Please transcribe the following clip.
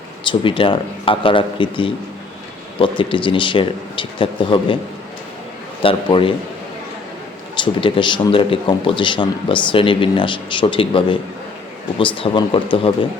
ছবিটার আকার আকৃতি প্রত্যেকটি জিনিসের ঠিক থাকতে হবে। তারপরে ছবিটাকে সুন্দর একটি কম্পোজিশন বা শ্রেণীবিন্যাস সঠিকভাবে উপস্থাপন করতে হবে।